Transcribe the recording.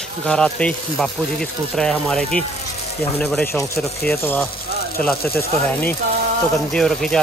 घर आते ही बापू जी की स्कूटर है हमारे की, ये हमने बड़े शौक से रखी है, तो आप चलाते थे इसको है नहीं, तो गंदी हो रखी थी।